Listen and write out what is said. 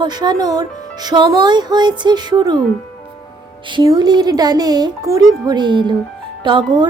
খসানোর সময় হয়েছে শুরু। শিউলির ডালে কুঁড়ি ভরে এলো, টগর।